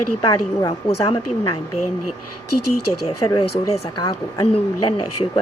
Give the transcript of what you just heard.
NLD ပါတီကိုတောင်ကိုယ်စားမပြုနိုင်ဘဲနဲ့ကြီးကြီးကျယ်ကျယ် Federal ဆိုတဲ့စကားကိုအနူလက်နဲ့ရွှေခွက်။